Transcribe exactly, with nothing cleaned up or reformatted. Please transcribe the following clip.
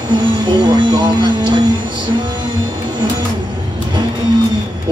Four right long, tightens.